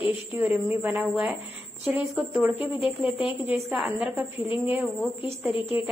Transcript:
Tasty और yummy बना हुआ है। चलिए इसको तोड़ के भी देख लेते हैं कि जो इसका अंदर का फीलिंग है वो किस तरीके का।